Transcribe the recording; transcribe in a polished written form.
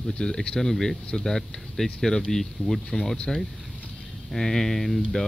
which is external grate, so that takes care of the wood from outside. And